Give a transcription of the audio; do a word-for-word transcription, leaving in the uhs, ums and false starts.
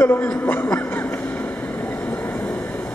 Lo mismo.